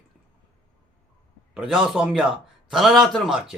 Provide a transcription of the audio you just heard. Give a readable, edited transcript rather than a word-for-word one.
ప్రజాస్వామ్య తలరాతను మార్చాయి.